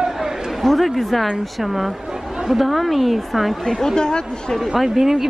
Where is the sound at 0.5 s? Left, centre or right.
Centre.